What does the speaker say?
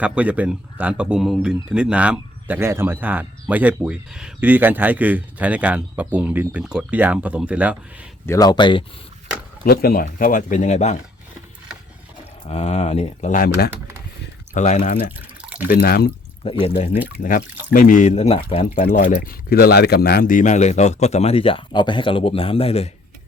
ครับก็จะเป็นสารปรับปรุงบำรุงดินชนิดน้ำจากแร่ธรรมชาติ ไม่ใช่ปุ๋ย วิธีการใช้คือใช้ในการปรับปรุงดินเป็นกรดพยายามผสมเสร็จแล้ว เดี๋ยวเราไป ลดกันหน่อยครับว่าจะเป็นยังไงบ้าง นี่ละลายหมดแล้ว ละลายน้ำเนี่ยมันเป็นน้ำละเอียดเลยนี่นะครับ ไม่มีลักษณะแฝนลอยเลย คือละลายไปกับน้ำดีมากเลย เราก็สามารถที่จะเอาไปให้กับระบบน้ำได้เลย